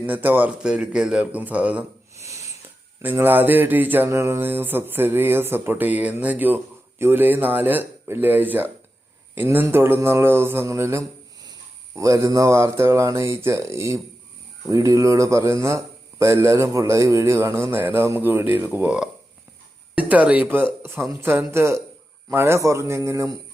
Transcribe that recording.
ഇന്നത്തെ വാർത്തയിലേക്ക് എല്ലാവർക്കും സ്വാഗതം. നിങ്ങൾ ആദ്യമായിട്ട് ഈ ചാനൽ സബ്സ്ക്രൈബ് ചെയ്യുക, സപ്പോർട്ട് ചെയ്യുക. ഇന്ന് ജൂലൈ 4 വെള്ളിയാഴ്ച. ഇന്നും തുടർന്നുള്ള ദിവസങ്ങളിലും വരുന്ന വാർത്തകളാണ് ഈ വീഡിയോയിലൂടെ പറയുന്നത്. അപ്പോൾ എല്ലാവരും ഫുള്ളായി വീഡിയോ കാണുക. നേരെ നമുക്ക് വീഡിയോയിലേക്ക് പോകാം. ആദ്യത്തെ അറിയിപ്പ്, സംസ്ഥാനത്ത് മഴ കുറഞ്ഞെങ്കിലും.